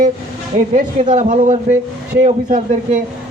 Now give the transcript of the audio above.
এই দেশকে যারা ভালোবাসবে সেই অফিসারদেরকে।